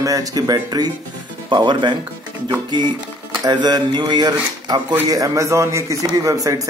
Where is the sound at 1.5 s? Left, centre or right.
Right.